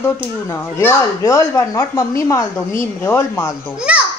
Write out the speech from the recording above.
To you now. Real, real one, not mummy Maldo, me real Maldo. No.